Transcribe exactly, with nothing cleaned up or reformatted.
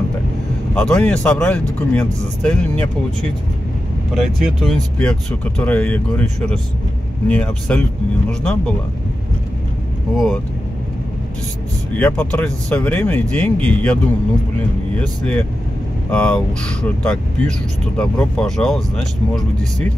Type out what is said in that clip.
А то они собрали документы, заставили меня получить, пройти эту инспекцию, которая, я говорю еще раз, мне абсолютно не нужна была. Вот. То есть я потратил свое время и деньги, и я думаю, ну блин, если а, уж так пишут, что добро пожаловать, значит, может быть, действительно.